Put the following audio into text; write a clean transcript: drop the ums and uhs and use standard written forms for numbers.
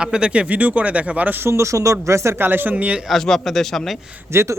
আপনাদেরকে ভিডিও করে দেখাবো, আরও সুন্দর সুন্দর ড্রেসের কালেকশন নিয়ে আসবো আপনাদের সামনে। যেহেতু